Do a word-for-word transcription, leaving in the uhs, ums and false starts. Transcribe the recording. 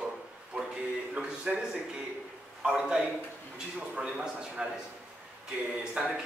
Porque lo que sucede es de que ahorita hay muchísimos problemas nacionales que están requiriendo.